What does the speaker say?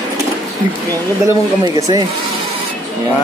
Dalawang kamay kasi. Yan.